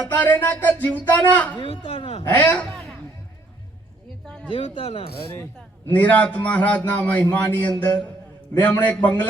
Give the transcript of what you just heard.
જતા રેના કે જીવતાના? જીવતાના. હે? જીવતાના. નિરાત મહારાજના મહિમાની અંદર મેં હમણાં એક બંગલા.